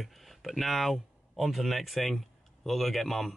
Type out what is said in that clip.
But now, on to the next thing. We'll go get Mum.